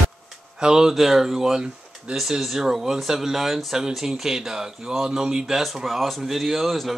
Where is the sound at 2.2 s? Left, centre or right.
Centre.